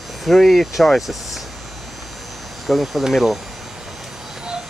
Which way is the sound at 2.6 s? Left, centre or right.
Centre.